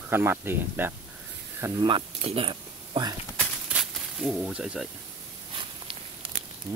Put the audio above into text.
Khăn mặt thì đẹp. Khăn mặt thì đẹp. Ôi, dậy dậy.